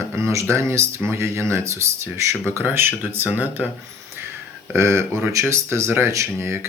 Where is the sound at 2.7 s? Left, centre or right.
Right.